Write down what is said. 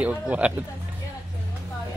Dios guarde.